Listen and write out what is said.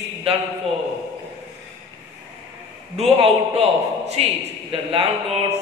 Done for. Do out of, cheat. The landlord.